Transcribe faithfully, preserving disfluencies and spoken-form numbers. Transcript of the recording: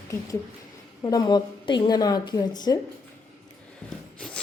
കിക്കും. ഇവിടെ മൊത്തം ഇങ്ങനെ ആക്കി വെച്ച്.